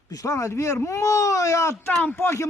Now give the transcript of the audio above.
Пішла на двір, мой, а там потім.